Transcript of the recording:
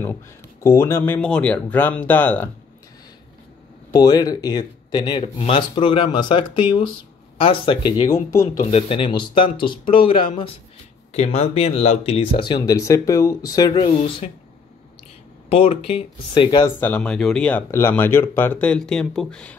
Con una memoria RAM dada, poder tener más programas activos hasta que llega un punto donde tenemos tantos programas que más bien la utilización del CPU se reduce porque se gasta la mayor parte del tiempo.